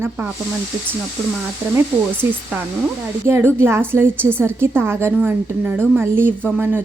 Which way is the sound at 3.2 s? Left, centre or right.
Right.